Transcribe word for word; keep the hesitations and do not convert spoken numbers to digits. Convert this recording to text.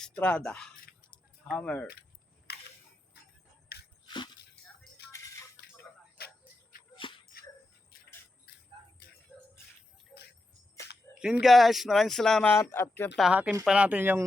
Strada. Hammer. Yun guys, maraming salamat at tahakin pa natin yung